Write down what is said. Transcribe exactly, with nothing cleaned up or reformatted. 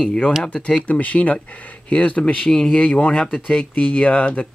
You don't have to take the machine out. Here's the machine here. You won't have to take the, uh, the